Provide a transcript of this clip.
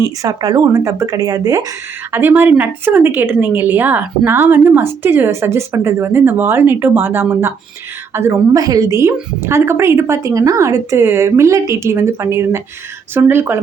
சாப்பிட்டாலும் ஒன்றும் தப்பு கிடையாது. அதே மாதிரி நட்ஸ் வந்து கேட்டிருந்தீங்க இல்லையா, நான் வந்து மஸ்ட்டு சஜஸ்ட் பண்ணுறது வந்து இந்த வால்நட்டும் பாதாமும் தான். அது ரொம்ப ஹெல்தி. அதுக்கப்புறம் இது பார்த்திங்கன்னா அடுத்து மில்லட் இட்லி வந்து பண்ணியிருந்தேன். சுண்டல் குழம்பு.